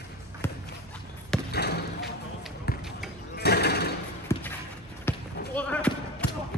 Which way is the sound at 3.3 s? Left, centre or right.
Left.